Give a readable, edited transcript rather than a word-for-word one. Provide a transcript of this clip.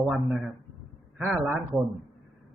วันนะครับ 5 ล้านคน